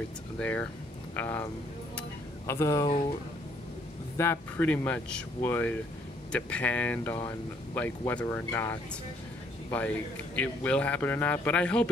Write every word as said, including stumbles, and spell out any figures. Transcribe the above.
There. Um, although that pretty much would depend on like whether or not like it will happen or not, but I hope